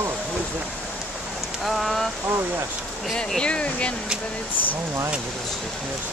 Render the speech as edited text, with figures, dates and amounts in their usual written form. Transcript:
Who is that? Oh, yes. Yeah, you again, but it's. Oh my, what is it? Yes.